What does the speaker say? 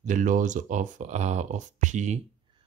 The laws of P.